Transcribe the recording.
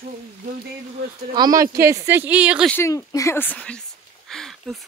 Gövdeyi bir gösterebilir Ama kessek iyi, kışın ısınırız.